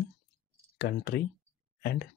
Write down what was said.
Country and